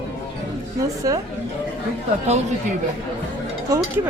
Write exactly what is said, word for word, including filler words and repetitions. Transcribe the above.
Nasıl? Çok da tavuk eti gibi. Tavuk gibi.